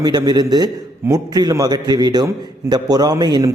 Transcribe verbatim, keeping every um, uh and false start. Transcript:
நம்மிடமிருந்து முற்றிலும் அகற்றிவிடும். இந்த பொறாமை என்னும்.